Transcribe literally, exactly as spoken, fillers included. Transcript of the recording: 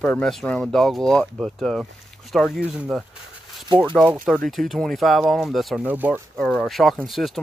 There messing around the dog a lot, but uh, started using the SportDOG thirty-two twenty-five on them. That's our no bark or our shocking system.